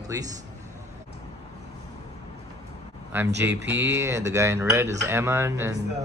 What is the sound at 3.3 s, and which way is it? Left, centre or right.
Speech, right.